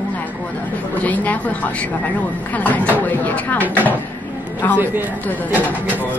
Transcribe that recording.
来过的，我觉得应该会好吃吧。反正我们看了看周围也差不多。然后，对对对。